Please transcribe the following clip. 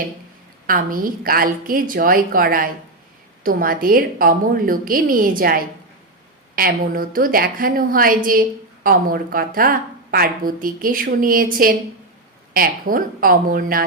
আমি কালকে জয় করাই, তোমাদের অমরলোকে নিয়ে যাই। এমনও তো দেখানো হয় যে অমর কথা পার্বতীকে শুনিয়েছেন। এখন অমরনাথ।